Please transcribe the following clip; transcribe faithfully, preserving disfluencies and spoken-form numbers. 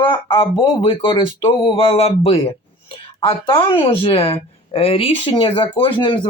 Або використовувала би. А там уже е, рішення за кожним з.